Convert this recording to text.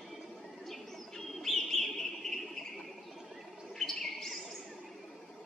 (no speech)